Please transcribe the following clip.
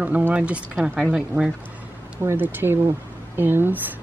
Don't know why, just to kind of highlight where the table ends.